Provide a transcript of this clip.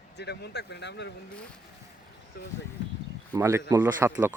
যেটা মন থাকবে না আপনার বন্ধু। মালিক মূল্য 7 লক্ষ।